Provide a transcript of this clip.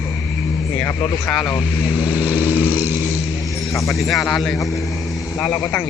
นี่ครับรถลูกค้าเรา ขับมาถึงหน้าร้านเลยครับ ร้านเราก็ตั้ง